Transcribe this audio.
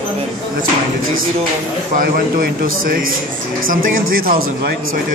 Let's find it. 512 into 6, something in 3000, right? So it